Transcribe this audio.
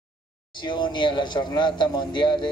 Alla giornata mondiale.